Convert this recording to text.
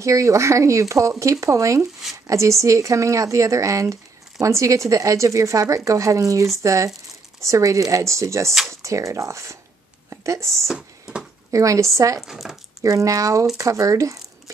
Here you are, you keep pulling as you see it coming out the other end. Once you get to the edge of your fabric, go ahead and use the serrated edge to just tear it off like this. You're going to set your now covered